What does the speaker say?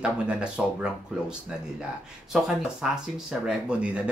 Mo na na sobrang close na nila. So, kanina sashing ceremony na.